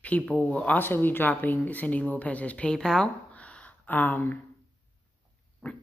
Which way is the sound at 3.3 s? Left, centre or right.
Left.